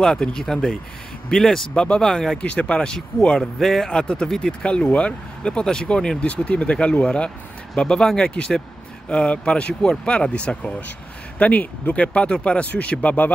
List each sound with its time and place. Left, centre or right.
0.0 s speech: centre
2.4 s speech: left
3.5 s speech: centre; by 10.7 s left
11.3 s speech: left